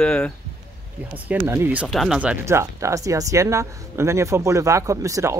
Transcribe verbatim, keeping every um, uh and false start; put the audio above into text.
Äh, die Hacienda, nee, die ist auf der anderen Seite. Da, da ist die Hacienda. Und wenn ihr vom Boulevard kommt, müsst ihr da auch.